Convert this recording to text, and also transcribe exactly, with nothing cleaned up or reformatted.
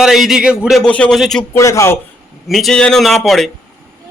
এইদিকে ঘুরে বসে বসে চুপ করে খাও, নিচে যেন না পড়ে।